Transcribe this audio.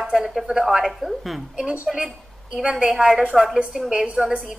Selected for the Oracle. Initially, even they had a shortlisting based on the